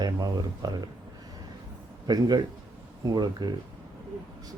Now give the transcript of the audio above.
இருப்பார்கள். பெண்கள் உங்களுக்கு.